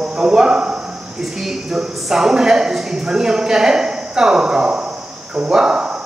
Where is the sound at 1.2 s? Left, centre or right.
Centre.